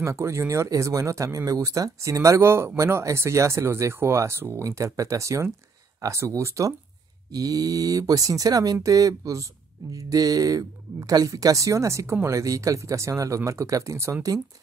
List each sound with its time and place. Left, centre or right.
0.0 s speech: right
7.3 s speech: right